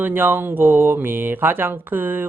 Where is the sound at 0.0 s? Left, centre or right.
Right.